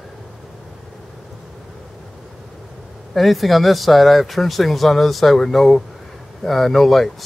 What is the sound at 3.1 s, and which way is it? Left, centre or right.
Speech, centre.